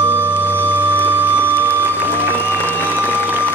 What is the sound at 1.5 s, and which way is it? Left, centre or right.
Music, left.